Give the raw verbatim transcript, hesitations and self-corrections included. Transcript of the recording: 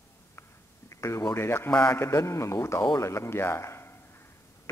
Từ Bồ Đề Đạt Ma cho đến mà Ngũ Tổ là Lăng Già.